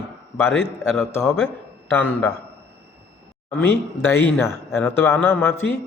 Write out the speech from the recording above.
বারিদ এর অর্থ হবে ঠান্ডা। আমি দায়ী না, এর অর্থ হবে আনা মাফি।